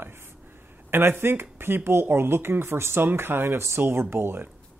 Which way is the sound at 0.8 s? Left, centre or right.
Right.